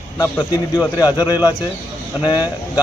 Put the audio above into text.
પ્રતિનિધિઓ અત્રે હાજર રહેલા છે અને.